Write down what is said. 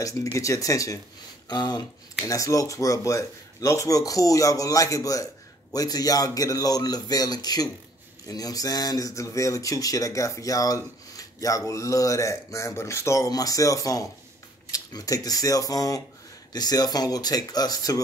I just need to get your attention. And that's Lokes World, but Lokes World cool, y'all gonna like it, but wait till y'all get a load of Lavelle and Q. You know what I'm saying? This is the Lavelle and Q shit I got for y'all. Y'all gonna love that, man. But I'm starting with my cell phone. I'm gonna take the cell phone. The cell phone will take us to